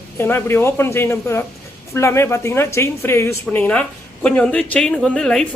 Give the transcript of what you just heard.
ஏன்னா இப்படி open chain ஃபுல்லாமே பார்த்தீங்கன்னா செயின் ஃப்ரீயை யூஸ் பண்ணிங்கன்னா கொஞ்சம் வந்து செயினுக்கு வந்து லைஃப்.